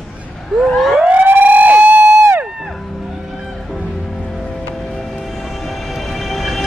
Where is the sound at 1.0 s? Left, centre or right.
Right.